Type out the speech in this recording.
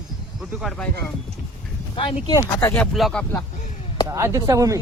Photo काढ पाहिजे. काय निके, आता घ्या ब्लॉक आपला. अध्यक्षभूमी.